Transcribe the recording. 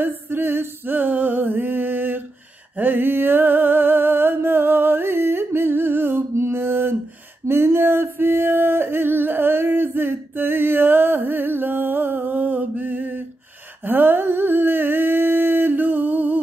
النسر الشاهق. هيا نعيم لبنان من أفياء الأرز التياه العابق. هللويا.